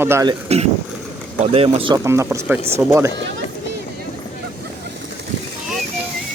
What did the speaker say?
Далі. Подивимось, що там на проспекті Свободи.